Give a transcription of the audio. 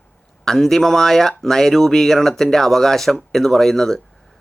അന്തിമമായ നയരൂപീകരണത്തിന്റെ അവകാശം എന്ന് പറയുന്നത്.